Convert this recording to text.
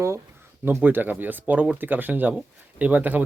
90 টাকা ভিউয়ার্স। পরবর্তী কালেকশনে যাব, এবার দেখাবো।